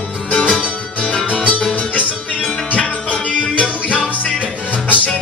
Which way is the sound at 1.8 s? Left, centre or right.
Left.